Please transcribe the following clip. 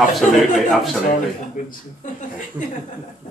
Absolutely, absolutely. Convincing.